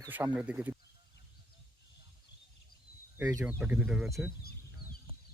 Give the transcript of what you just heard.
একটু সামনের দিকে এই যে উট পাখি দুটো রয়েছে।